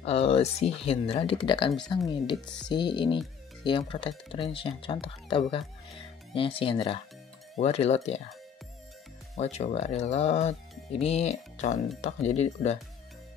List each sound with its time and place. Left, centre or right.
0.0 s speech: left
9.3 s speech: left